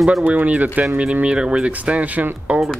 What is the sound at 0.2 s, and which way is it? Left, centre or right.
Speech, right.